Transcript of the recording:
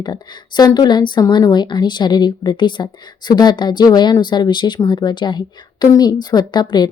संतुलन, समन्वय आणि शारीरिक प्रतिसाद सुधारतात, जे वयानुसार विशेष महत्त्वाचे आहे. तुम्ही स्वतः प्रयत्न.